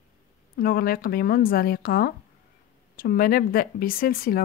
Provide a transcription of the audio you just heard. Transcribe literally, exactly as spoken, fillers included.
نغلق بمنزلقة، ثم نبدأ بسلسلة.